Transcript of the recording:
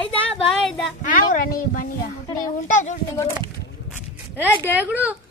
ఆవురా నీ బండిగా నీ ఉంటా చూడు. ఏ దేవుడు.